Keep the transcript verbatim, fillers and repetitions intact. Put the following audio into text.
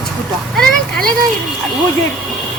ছোটা। আরে আমি কালে গাই। আর ও যে।